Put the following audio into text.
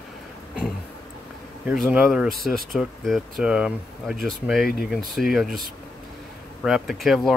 Here's another assist hook that I just made. You can see I just wrapped the Kevlar